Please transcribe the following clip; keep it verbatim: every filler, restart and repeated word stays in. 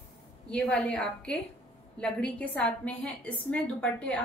ये वाले आपके लगड़ी के साथ में है। इसमें दुपट्टे।